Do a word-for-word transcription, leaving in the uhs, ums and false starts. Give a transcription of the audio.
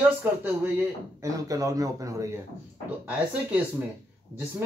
करते हुए ये एनल कैनाल में ओपन हो रही है। तो ऐसे केस में जिसमें।